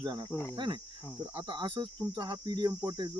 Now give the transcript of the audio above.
जाणार, है नाही? तर आता असंच तुमचा हा PDM potash.